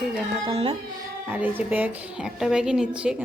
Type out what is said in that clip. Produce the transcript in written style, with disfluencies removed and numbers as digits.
জানলা টানলা। আর এই যে ব্যাগ, একটা ব্যাগই নিচ্ছি।